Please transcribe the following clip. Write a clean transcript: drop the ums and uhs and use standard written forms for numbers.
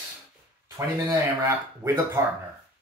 20-minute AMRAP with a partner.